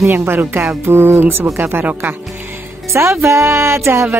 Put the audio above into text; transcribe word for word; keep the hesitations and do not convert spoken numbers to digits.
Yang baru gabung, semoga barokah. Sahabat, sahabat.